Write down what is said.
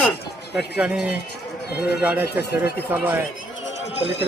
त्या ठिकाणी हे गाड्याच्या शर्यती चालू आहे. पलीकडे.